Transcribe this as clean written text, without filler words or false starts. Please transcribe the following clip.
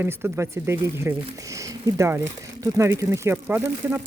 129 гривень. І далі. Тут навіть у них є обкладинки на